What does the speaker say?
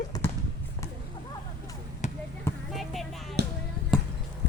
ไม่เป็นไร